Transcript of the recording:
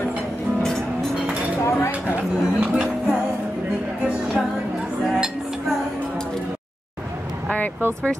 All right, Phil's first.